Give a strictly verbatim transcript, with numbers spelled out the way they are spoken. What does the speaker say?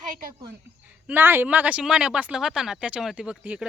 आहे का कोण? नाही, मागाशी मान्या बसला होता ना, त्याच्यामुळे ती बघते इकडं.